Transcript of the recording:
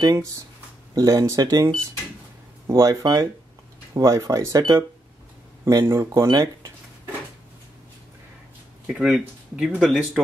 Settings, LAN settings, Wi-Fi, Wi-Fi setup, manual connect. It will give you the list